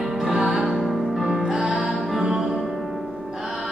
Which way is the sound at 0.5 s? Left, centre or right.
Centre.